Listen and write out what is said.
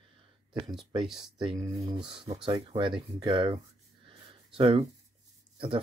Different space things, looks like where they can go. So at the